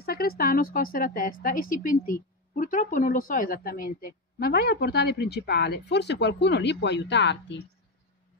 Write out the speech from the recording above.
Il sacrestano scosse la testa e si pentì. Purtroppo non lo so esattamente, ma vai al portale principale, forse qualcuno lì può aiutarti.